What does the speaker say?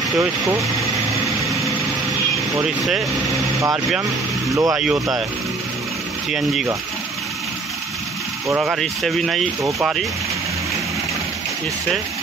तो इसको, और इससे RPM लो हाई होता है CNG का। और अगर इससे भी नहीं हो पा रही, इससे।